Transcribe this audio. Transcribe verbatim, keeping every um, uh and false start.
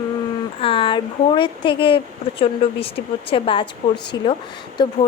আর ভোরের থেকে প্রচণ্ড বৃষ্টি পড়ছে, বাজ পড়ছিল। তো ভোর।